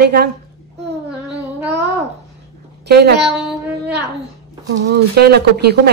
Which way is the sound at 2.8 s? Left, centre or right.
Right.